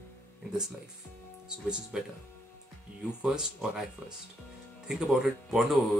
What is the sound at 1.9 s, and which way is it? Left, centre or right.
Speech, centre.